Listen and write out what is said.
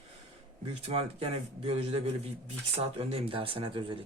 Büyük ihtimal gene biyolojide böyle bir iki saat öndeyim dershanede özellikle.